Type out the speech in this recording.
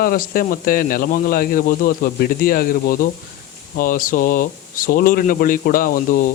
ರಸ್ತೆ ಮತ್ತು ನೆಲಮಂಗಲ ಆಗಿರ್ಬೋದು ಅಥವಾ ಬಿಡದಿ ಆಗಿರ್ಬೋದು, ಸೊ ಸೋಲೂರಿನ ಬಳಿ ಕೂಡ ಒಂದು.